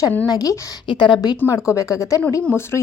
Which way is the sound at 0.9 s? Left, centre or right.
Left.